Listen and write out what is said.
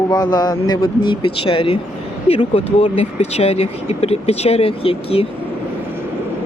Бувала не в одній печері, і рукотворних печерях, і печерях, які